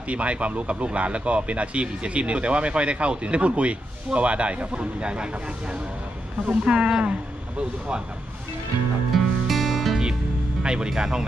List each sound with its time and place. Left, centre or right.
0.1 s speech: right
9.1 s music: centre
10.6 s speech: right